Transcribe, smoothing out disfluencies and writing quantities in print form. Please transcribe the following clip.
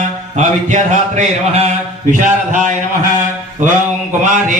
ఓం విద్యాధాత్రే నమః. విశారదాయ నమః. ఓం కుమారే.